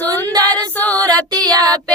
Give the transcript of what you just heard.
सुंदर सूरतिया पे।